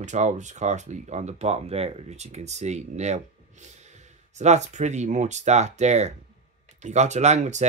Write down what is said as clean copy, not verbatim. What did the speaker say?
Control, which of course will be on the bottom there, which you can see now. So that's pretty much that there. You got your language.